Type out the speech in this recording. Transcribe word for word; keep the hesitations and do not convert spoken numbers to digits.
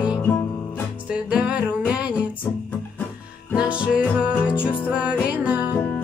Стыда румянец нашего чувства вина.